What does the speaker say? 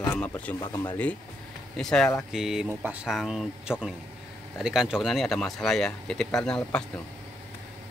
Lama berjumpa kembali. Ini saya lagi mau pasang jok nih. Tadi kan joknya ini ada masalah ya, jadi pernya lepas tuh.